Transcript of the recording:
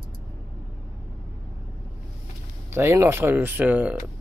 За, энэ болохоор ерөөсөө.